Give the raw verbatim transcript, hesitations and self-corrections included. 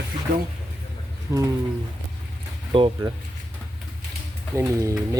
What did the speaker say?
Dedans. อืม Pauvre ไม่มีไม่